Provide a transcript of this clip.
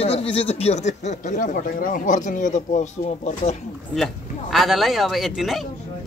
पछि चाहिँ के हो त्यो? किरा फट्याङ्ग्रामा पर्छ नि, यो त पशुमा पर्छ। ल आजलाई अब यति नै।